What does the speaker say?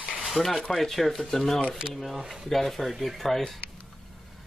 We're not quite sure if it's a male or female. We got it for a good price.